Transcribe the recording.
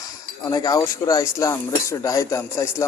অনেক আউশ করে আইসলাম রেস্টুরেন্টে আইতাম চাইছিলাম।